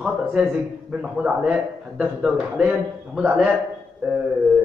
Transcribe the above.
خطأ ساذج من محمود علاء هداف الدوري حاليا. محمود علاء.